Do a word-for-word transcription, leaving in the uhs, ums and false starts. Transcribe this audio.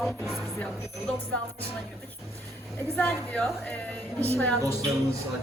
Biz yaptık. otuz altı yaşına girdik. E, güzel gidiyor. E, iş hayatı. Dostlarımız,